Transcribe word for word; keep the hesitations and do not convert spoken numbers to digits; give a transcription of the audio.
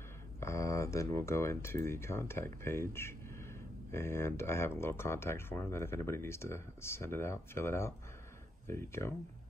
Uh, then we'll go into the contact page, and I have a little contact form that if anybody needs to send it out, fill it out. There you go.